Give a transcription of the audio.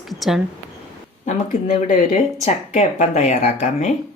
Kitchen. നമുക്കിന്നിവിടെ ഒരു ചക്കയപ്പം തയ്യാറാക്കാമേ.